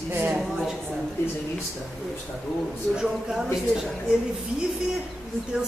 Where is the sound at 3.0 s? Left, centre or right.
Centre.